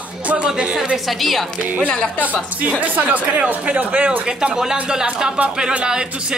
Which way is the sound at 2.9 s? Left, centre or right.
Right.